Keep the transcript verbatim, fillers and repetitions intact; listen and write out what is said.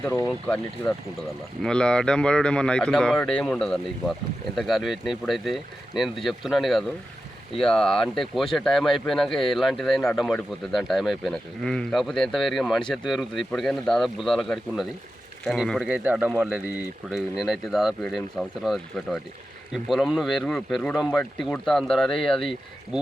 రోగం అన్నిటికీ తట్టుకుంటుంది అన్న. మళ్ళీ అడ్డం పడడం ఏమన్నా అవుతుందా? అడ్డం పడడం ఏమి ఉండదు అన్న. ఇది మాత్రం ఎంత గాలి పెట్టినా ఇప్పుడైతే నేను ఇది చెప్తున్నాను కాదు, ఇక అంటే కోసే టైం అయిపోయినాక ఎలాంటిదైనా అడ్డం పడిపోతుంది దాని టైం అయిపోయినాక. కాకపోతే ఎంత పెరిగినా మనిషి ఎత్తు పెరుగుతుంది. ఇప్పటికైనా దాదాపు బుధాల కాడికి ఉన్నది, కానీ ఇప్పటికైతే అడ్డం పడలేదు. ఇప్పుడు నేనైతే దాదాపు ఏడెనిమిది సంవత్సరాలు అది పెట్టబట్టి ఈ పొలంను పెరుగు పెరగడం బట్టి కూడా అందరు అరే అది భూ.